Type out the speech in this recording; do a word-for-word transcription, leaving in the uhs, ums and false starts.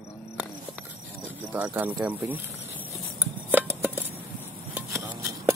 Kita akan camping.